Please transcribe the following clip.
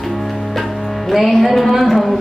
नैहरवा हम।